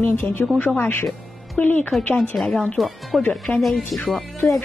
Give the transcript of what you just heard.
面前鞠躬说话时，会立刻站起来让座，或者站在一起说。坐在。